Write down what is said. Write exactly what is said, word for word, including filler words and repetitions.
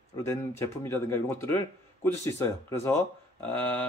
된 제품이라든가 이런 것들을 꽂을 수 있어요. 그래서 아,